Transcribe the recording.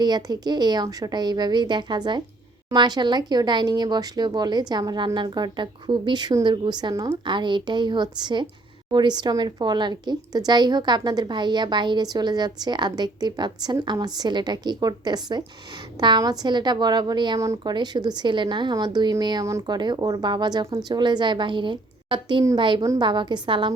Area থেকে এই অংশটা এইভাবেই দেখা যায়। মাশাআল্লাহ, কেউ ডাইনিংয়ে বসলেও বলে যে আমার রান্নার ঘরটা খুবই সুন্দর গুছানো, আর এটাই হচ্ছে পরিশ্রমের ফল আর কি। তো যাই হোক, আপনাদের ভাইয়া বাইরে চলে যাচ্ছে আর দেখতেই পাচ্ছেন আমার ছেলেটা কি করতেছে। তা আমার ছেলেটা বরাবরই এমন করে, শুধু ছেলে না, আমার দুই মেয়ে এমন করে। ওর বাবা যখন চলে যায় বাহিরে, তার তিন ভাই বোন বাবাকে সালাম।